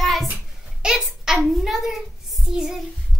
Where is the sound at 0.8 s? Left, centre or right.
Centre.